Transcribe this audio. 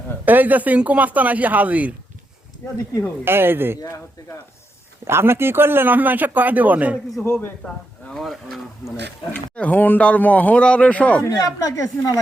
এই যে সিঙ্কু মাস্তান আসি হাজির। এই যে আপনি কি করলেন, আমি মানুষের কয়ে দিব না। কিছু হবে। হোন্ডার মহড়ার সব। আপনাকে।